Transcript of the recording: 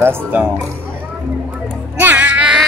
That's dumb.